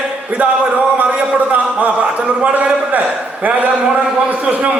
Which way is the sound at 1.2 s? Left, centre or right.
Right.